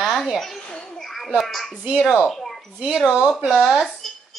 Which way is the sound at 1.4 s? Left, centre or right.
Centre.